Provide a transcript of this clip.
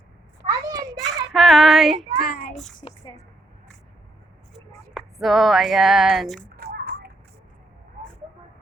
Hi! Hi, sister. So, ayan.